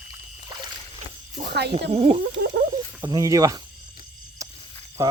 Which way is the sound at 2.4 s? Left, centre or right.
Right.